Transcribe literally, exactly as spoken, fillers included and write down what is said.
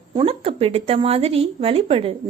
உனக்கு பிடித்த மாதிரி வழிபடு.